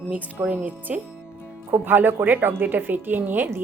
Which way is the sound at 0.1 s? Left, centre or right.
Right.